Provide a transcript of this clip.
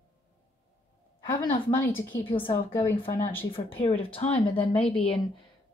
Have enough money to keep yourself going financially for a period of time, and then maybe in